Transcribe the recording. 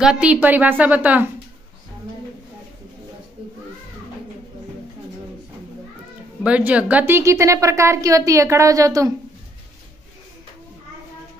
गति परिभाषा बताओ। बैठ जाओ। गति कितने प्रकार की होती है? खड़ा हो जाओ तुम।